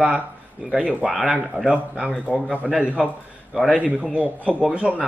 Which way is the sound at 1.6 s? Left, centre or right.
Left.